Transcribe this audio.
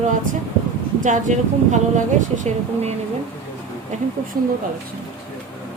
আছে, যার যেরকম ভালো লাগে সে সেরকম নিয়ে নেবেন। দেখেন খুব সুন্দর কালেকশন।